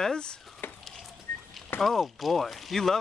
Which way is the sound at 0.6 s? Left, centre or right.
Left.